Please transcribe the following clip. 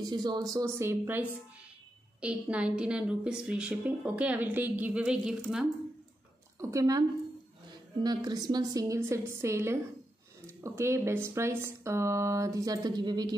This is also same price, 899 rupees, free shipping. Okay, I will take giveaway gift, ma'am. Okay ma'am, in a Christmas single set sale. Okay, best price. These are the giveaway.